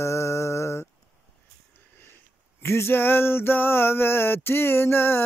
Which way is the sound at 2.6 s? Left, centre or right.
Left.